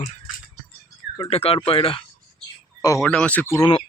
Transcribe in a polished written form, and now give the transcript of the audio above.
ওটা কার পায়রা? ও, ওটা আমার সে পুরোনো।